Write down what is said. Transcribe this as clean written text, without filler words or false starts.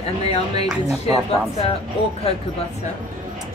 And they are made with shea butter or cocoa butter.